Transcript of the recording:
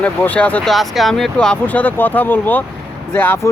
বসে আছে। তো আজকে আমি একটু আপুর সাথে কথা বলবো যে আপুর।